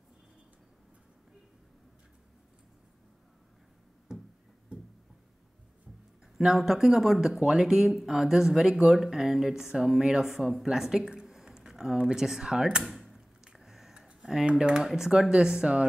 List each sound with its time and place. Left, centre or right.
6.3 s speech: centre
12.8 s a sound: centre
13.9 s tick-tock: centre
14.4 s speech: centre